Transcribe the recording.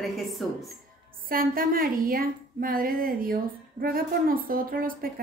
Jesús. Santa María, Madre de Dios, ruega por nosotros los pecadores.